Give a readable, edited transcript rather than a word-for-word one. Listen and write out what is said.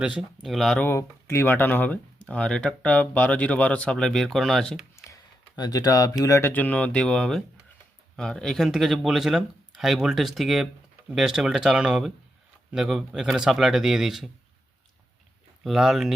করেছি, এগুলো আরও ক্লিপ আটানো হবে। আর এটা একটা 12-0-12 সাপ্লাই বের করানো আছে, যেটা ভিউ লাইটের জন্য দেওয়া হবে। আর এখান থেকে যে বলেছিলাম হাই ভোল্টেজ থেকে বেস টেবিলটা চালানো হবে, দেখো এখানে সাপ্লাইটা দিয়ে দিয়েছি লাল।